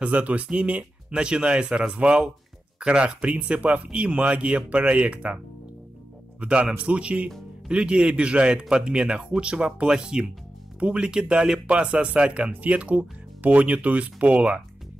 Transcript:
Зато с ними начинается развал, крах принципов и магия проекта. В данном случае людей обижает подмена худшего плохим. Публике дали пососать конфетку, поднятую с пола.